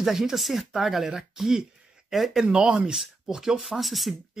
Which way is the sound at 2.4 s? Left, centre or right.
Centre.